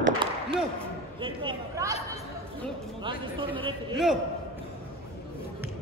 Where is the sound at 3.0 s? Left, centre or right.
Centre.